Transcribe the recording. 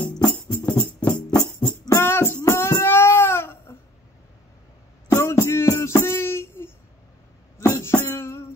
Mass murder. Don't you see the truth?